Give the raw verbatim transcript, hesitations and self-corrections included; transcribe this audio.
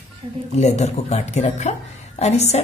Leather को काट के रखा and he sat.